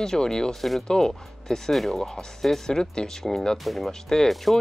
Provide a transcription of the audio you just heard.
以上利用すると手数料が発生するっていう仕組みになっておりまして、標